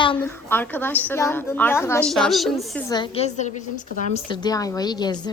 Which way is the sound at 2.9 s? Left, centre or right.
Centre.